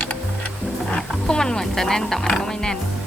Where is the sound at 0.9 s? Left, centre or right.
Centre.